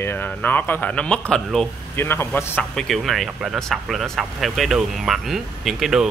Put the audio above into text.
nó có thể nó mất hình luôn, chứ nó không có sọc cái kiểu này, hoặc là nó sọc là nó sọc theo cái đường mảnh, những cái đường.